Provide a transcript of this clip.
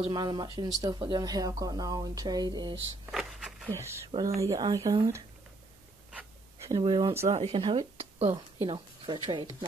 Of man of the matches and stuff, but the only hit I've got now in trade is this Rodallega I card. If anybody wants that, you can have it. Well, you know, for a trade.